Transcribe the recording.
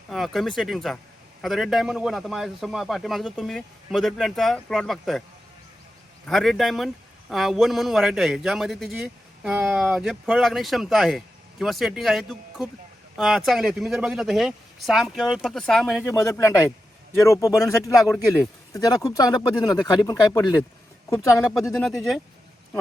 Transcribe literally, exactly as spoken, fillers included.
अं, कमी सेटिंगचा. आता red diamond one, आता माझ्या समोर पाठीमागं जर तुम्ही मदर प्लांटचा प्लॉट बघताय, हा red diamond one म्हणून व्हरायटी आहे, ज्यामध्ये त्याची अं, जे फळ लागण्याची क्षमता आहे किंवा सेटिंग आहे ती खूप अं, चांगली आहे. तुम्ही जर बघितलं तर हे सहा केवळ फक्त सहा महिन्याचे मदर प्लांट आहेत, जे रोपं बनवण्यासाठी लागवड केले, तर त्याला खूप चांगल्या पद्धतीनं, ते खाली पण काय पडलेत, खूप चांगल्या पद्धतीनं त्याचे.